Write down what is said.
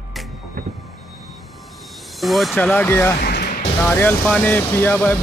वो चला गया। नारियल पानी पिया भाई।